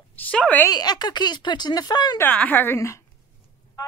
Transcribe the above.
Sorry, Echo keeps putting the phone down.